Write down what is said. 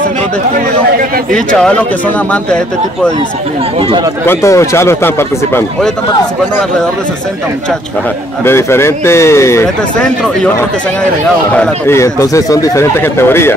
Centros de estudio y chavalos que son amantes de este tipo de disciplina. ¿Cuántos chavalos están participando? Hoy están participando alrededor de 60 muchachos. Ajá. De diferentes centros y otros que se han agregado para la Y entonces son diferentes categorías.